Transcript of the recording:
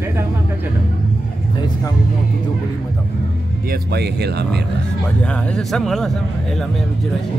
Saya dah amalkan saya tahu. Saya sekarang umur 75 tahun. Dia sebagai Hel Hamir lah. Sebab dia, ha, sama lah, sama. Hel Hamir Ruji Rashid.